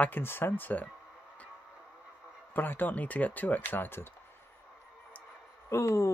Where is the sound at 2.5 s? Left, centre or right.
Left.